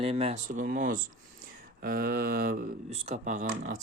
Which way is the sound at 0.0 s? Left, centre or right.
Right.